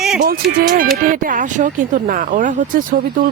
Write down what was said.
বলছি যে হেঁটে হেঁটে আসো, কিন্তু না, ওরা হচ্ছে ছবি।